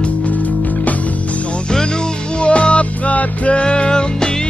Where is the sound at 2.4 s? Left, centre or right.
Left.